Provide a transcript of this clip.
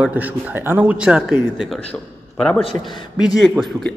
અર્થ શું થાય, આનો ઉચ્ચાર કઈ રીતે કરશો, બરાબર છે? બીજી એક વસ્તુ કે